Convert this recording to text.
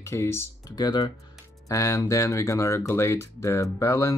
Case together, and then we're gonna regulate the balance.